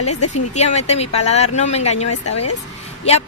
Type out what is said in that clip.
Definitivamente mi paladar no me engañó esta vez. Y